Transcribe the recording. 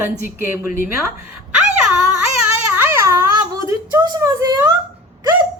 집게에 물리면 아야 아야 아야 아야 모두 조심하세요. 끝!